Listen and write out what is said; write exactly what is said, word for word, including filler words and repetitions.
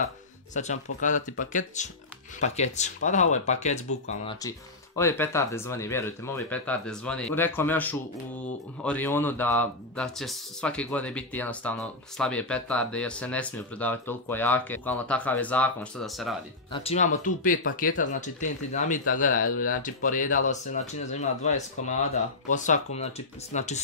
Sad ću vam pokazati paketić. Paketić, pa da, ovo je paketić bukvalno, znači ove petarde zvoni, vjerujte mi, ove petarde zvoni. Rekao mi još u, u Orionu da, da će svake godine biti jednostavno slabije petarde jer se ne smiju prodavati toliko jake. Bukvalno takav je zakon, što da se radi. Znači imamo tu pet paketa, znači T N T dinamita, gledaj, znači poredalo se, znači ne znam, ima dvadeset komada po svakom, znači, znači.